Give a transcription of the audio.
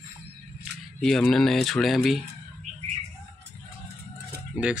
ये हमने नए छोड़े हैं अभी, देख।